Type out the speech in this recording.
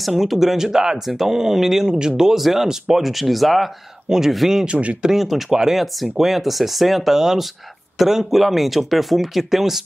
Muito grande de idades. Então, um menino de 12 anos pode utilizar, um de 20, um de 30, um de 40, 50, 60 anos, tranquilamente. É um perfume que tem um